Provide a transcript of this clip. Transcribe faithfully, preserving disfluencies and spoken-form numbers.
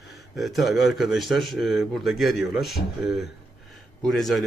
E, tabii arkadaşlar e, burada geliyorlar. E, bu rezalet.